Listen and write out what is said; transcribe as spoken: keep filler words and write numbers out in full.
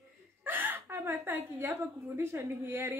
Ama hata akija hapa kufundisha ni hiari.